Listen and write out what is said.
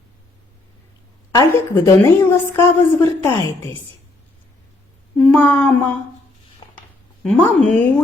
А як ви до неї ласкаво звертаєтесь? Мама, мамуся.